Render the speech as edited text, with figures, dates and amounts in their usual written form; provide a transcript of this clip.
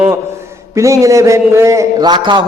Playing ইলেভেনে রাখা।